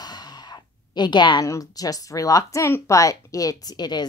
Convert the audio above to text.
Again, just reluctant, but it is